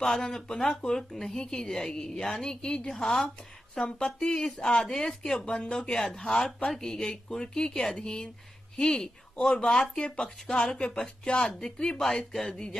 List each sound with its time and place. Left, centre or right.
0.0 s speech: centre
2.9 s speech: centre
3.8 s speech: left
5.5 s speech: left
5.9 s speech: centre